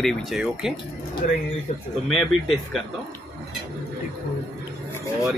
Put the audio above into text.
Gravy चाहिए। Okay, तो मैं अभी टेस्ट करता हूँ। और।